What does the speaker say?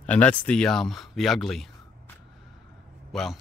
And that's the ugly, well,